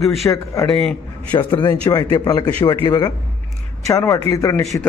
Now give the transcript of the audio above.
विषयक आणि शास्त्रज्ञांची माहिती आपल्याला कशी वाटली बघा. छान वाटली तर निश्चितच.